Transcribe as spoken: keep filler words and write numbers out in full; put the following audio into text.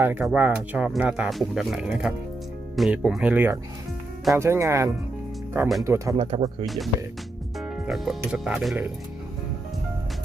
นะครับว่าชอบหน้าตาปุ่มแบบไหนนะครับ มีปุ่มให้เลือก การใช้งานก็เหมือนตัวท็อปนะครับก็คือเหยียบเบรก แล้วกด push start ได้เลย